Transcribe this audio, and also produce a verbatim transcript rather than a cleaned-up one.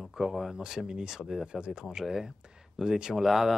Encore un ancien ministre des Affaires étrangères. Nous étions là.